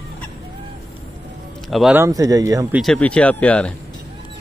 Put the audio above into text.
अब आराम से जाइए, हम पीछे पीछे आपके आ रहे हैं।